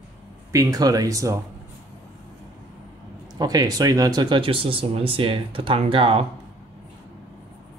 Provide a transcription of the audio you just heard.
宾客的意思哦。OK，所以呢，这个就是我们写 tetangga 哦。